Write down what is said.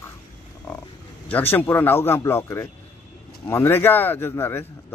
ଜଗତସିଂହପୁର ନାଉଗାଁ ବ୍ଲକରେ ମନରେଗା ଯୋଜନାରେ।